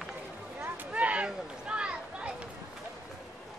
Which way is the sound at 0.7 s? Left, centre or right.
Centre.